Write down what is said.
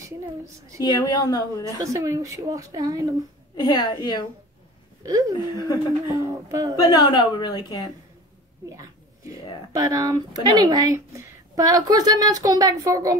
She knows. Yeah, we all know who that is. Especially when she walks behind him. Yeah, ew. Ooh, no, but no, we really can't. Yeah. Yeah. But anyway, but of course that match going back and forth, going